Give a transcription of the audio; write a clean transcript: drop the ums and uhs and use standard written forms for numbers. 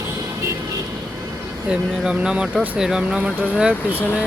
এমনি রমনা মোটরস, এই রমনা মোটরসের পিছনে।